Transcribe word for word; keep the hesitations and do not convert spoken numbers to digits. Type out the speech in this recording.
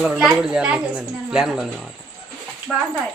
రెండోది కూడా చేయాలి ప్లాన్ ఉంది అనమాట. బాగుంటాయి.